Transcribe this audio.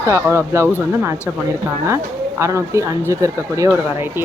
Blouse வந்து matchup பண்ணியிருக்காங்க. 605க்கு இருக்கக்கூடிய ஒரு வெரைட்டி.